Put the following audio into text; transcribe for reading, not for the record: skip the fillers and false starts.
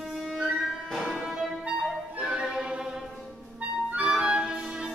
(no speech)